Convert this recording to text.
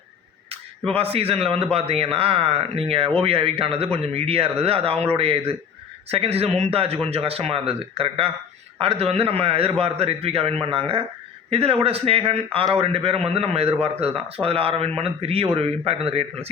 இப்போ ஃபஸ்ட் சீசனில் வந்து பார்த்தீங்கன்னா நீங்கள் ஓவியா எவிக்ட் ஆனது கொஞ்சம் இடியாக இருந்தது, அது அவங்களுடைய இது. செகண்ட் சீசன் மும்தாஜ் கொஞ்சம் கஷ்டமாக இருந்தது, கரெக்டாக. அடுத்து வந்து நம்ம எதிர்பார்த்த ரித்விகா வின் பண்ணாங்க. இதில் கூட ஸ்னேகன் ஆரவ் ரெண்டு பேரும் வந்து நம்ம எதிர்பார்த்தது தான். ஸோ அதில் ஆரவ் வின் பண்ணது பெரிய ஒரு இம்பாக்ட் வந்து கிரியேட் பண்ணு.